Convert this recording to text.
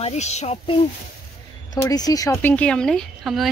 हमारी शॉपिंग, थोड़ी सी शॉपिंग की हमने।